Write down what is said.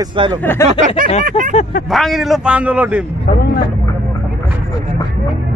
চাই লওক, ভাঙি দিলো প্ৰাঞ্জলৰ ডিম।